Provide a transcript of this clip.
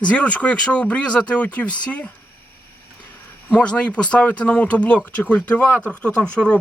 Зірочку, якщо обрізати оті всі, можна її поставити на мотоблок чи культиватор, хто там що робить.